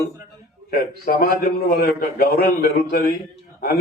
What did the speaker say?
సమాజంలో వాళ్ళ యొక్క గౌరవం పెరుగుతుంది.